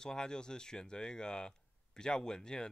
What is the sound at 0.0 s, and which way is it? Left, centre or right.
Speech, centre.